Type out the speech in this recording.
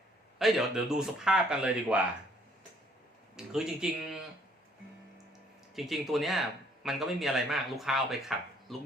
เอ้ยเดี๋ยวดูสภาพกันเลยดีกว่า คือจริง ๆ จริง ๆ ตัวเนี้ยมันก็ไม่มีอะไรมากลูกค้าเอาไปขัดลูก